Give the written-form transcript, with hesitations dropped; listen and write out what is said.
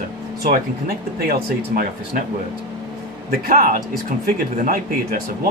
so I can connect the PLC to my office network. The card is configured with an IP address of